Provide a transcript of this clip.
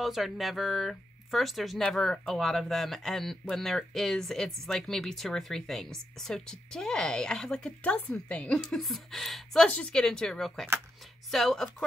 Are never, first, there's never a lot of them, and when there is, it's like maybe 2 or 3 things. So today I have like a dozen things. So let's just get into it real quick. So of course,